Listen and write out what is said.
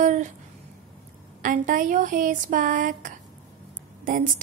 And tie your hairs back. Then